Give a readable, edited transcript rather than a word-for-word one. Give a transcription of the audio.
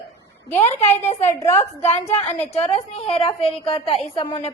ગેરકાયદેસર ડ્રગ્સ, ગાંજા અને ચરસની હેરાફેરી કરતા ઈસમોને.